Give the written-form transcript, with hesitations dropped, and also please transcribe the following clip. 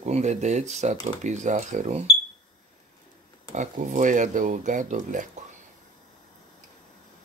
Cum vedeți, s-a topit zahărul. Acum voi adăuga dovleacul.